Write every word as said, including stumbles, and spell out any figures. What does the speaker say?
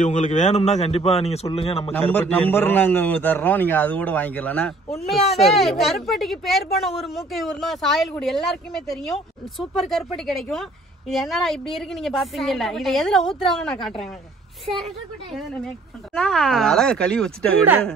உங்களுக்கு வேணும்னா கண்டிப்பா நீங்க சொல்லுங்க. நம்ம நம்பர் நம்பர் நாங்க தர்றோம், நீங்க அது கூட வாங்கிக்கலாம். உண்மையாவே கருப்பட்டிக்கு பேர் போன ஒரு மூக்கை ஊர்னா சாயல்குடி எல்லாருக்குமே தெரியும். சூப்பர் கருப்பட்டி கிடைக்கும். இது என்னடா இப்படி இருக்கு நீங்க பாப்பீங்கல்ல, இதை எதுல ஊத்துறாங்க நான் காட்டுறேன். அழகா கழுவி வச்சுட்டாங்க.